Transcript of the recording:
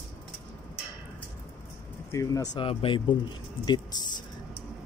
Ito yung nasa Bible, dates.